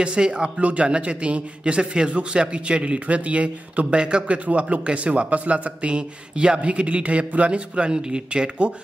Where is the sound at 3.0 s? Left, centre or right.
Right.